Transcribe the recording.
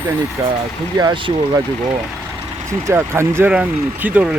되니까 그게 아쉬워 가지고 진짜 간절한 기도를.